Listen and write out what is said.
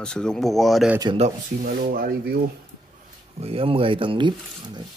Sử dụng bộ đề chuyển động Shimano Alivio với 10 tầng líp.